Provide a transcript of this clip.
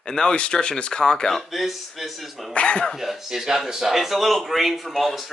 And now he's stretching his cock out. This is my wiener, yes. He's got this, It's a little green from all the